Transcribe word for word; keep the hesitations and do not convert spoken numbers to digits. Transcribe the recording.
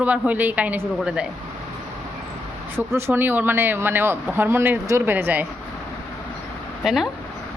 শুক্রবার হইলেই কাহিনী শুরু করে দেয়। শুক্র শনি ওর মানে মানে হরমোনের জোর বেড়ে যায়, তাই না?